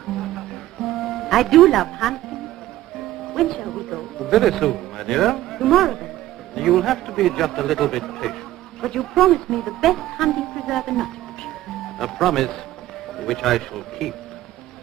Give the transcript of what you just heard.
I do love hunting. When shall we go? Very soon, my dear. Tomorrow, then. You'll have to be just a little bit patient. But you promised me the best hunting preserve in Nottinghamshire. A promise which I shall keep.